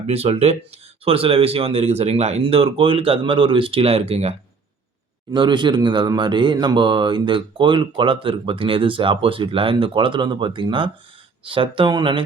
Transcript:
அப்படின்னு சொல்லிட்டு ஸோ ஒரு சில விஷயம் வந்து இருக்குது, சரிங்களா? இந்த ஒரு கோயிலுக்கு அது மாதிரி ஒரு ஹிஸ்ட்ரிலாம் இருக்குங்க. இன்னொரு விஷயம் இருக்குங்க. அது மாதிரி நம்ம இந்த கோயில் குளத்து இருக்குது பார்த்தீங்கன்னா, எது ஆப்போசிட்டில் இந்த குளத்துல வந்து பார்த்தீங்கன்னா செத்தவங்க.